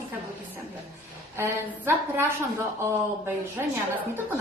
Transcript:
Beauty Center. Zapraszam do obejrzenia nas nie tylko na